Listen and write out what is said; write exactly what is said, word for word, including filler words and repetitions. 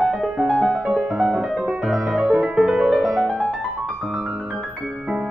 (no speech)